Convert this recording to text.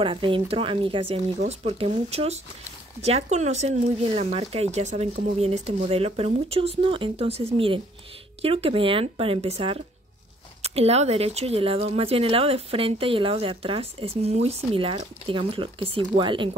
Por adentro, amigas y amigos, porque muchos ya conocen muy bien la marca y ya saben cómo viene este modelo, pero muchos no. Entonces miren, quiero que vean para empezar el lado derecho y el lado, más bien el lado de frente y el lado de atrás es muy similar, digamos lo que es igual en